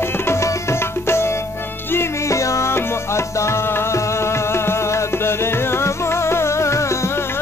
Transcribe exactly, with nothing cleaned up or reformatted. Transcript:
जिवें आम अदा दरियावां।